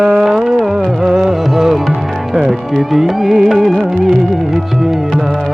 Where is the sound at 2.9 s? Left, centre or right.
Centre.